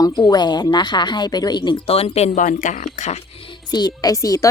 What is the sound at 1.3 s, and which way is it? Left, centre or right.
Speech, left.